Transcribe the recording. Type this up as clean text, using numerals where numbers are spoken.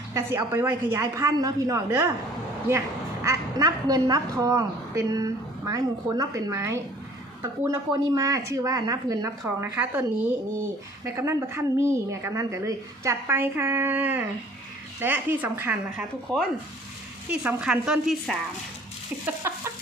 แต่สิเอาไปไว้ขยายพันธุ์เนาะพี่น้องเด้อเนี่ยอะนับเงินนับทองเป็นไม้มงคลเนาะเป็นไม้ ตระกูลอโกนิมาชื่อว่านับเงินนับทองนะคะต้นนี้นี่แม่กำนันประท่านมีแม่กำนันก็เลย จัดไปค่ะ และที่สำคัญนะคะ ทุกคน ที่สำคัญต้นที่สาม